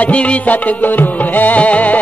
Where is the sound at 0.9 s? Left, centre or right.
Left.